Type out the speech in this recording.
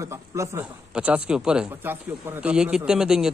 रहता, प्लस रहता। 50 के ऊपर है। 50 के ऊपर रहता। तो ये कितने में देंगे?